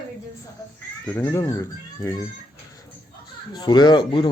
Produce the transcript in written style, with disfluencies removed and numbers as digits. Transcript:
Verdim sakız. Dedene de mi verdin? İyi. Suraya buyurun.